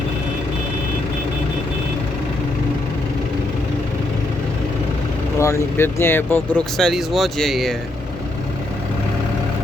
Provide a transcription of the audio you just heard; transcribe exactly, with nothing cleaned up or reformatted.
Rolnik biednieje, bo w Brukseli złodzieje.